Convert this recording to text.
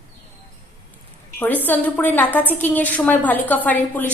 হরিশ্চন্দ্রপুরে নাকা চেকিং এর সময় ভালুকা ফাঁড়ির পুলিশ।